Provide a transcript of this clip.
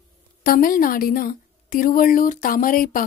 ತಮಿಳುನಾಡಿನ ತಿರುವಳ್ಳೂರ್ ತಾಮರೈಪಾಕಂ.